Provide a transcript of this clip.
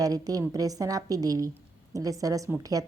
આ રીતે ઇમ્પ્રેશન આપી દેવી, એટલે સરસ મુઠિયા.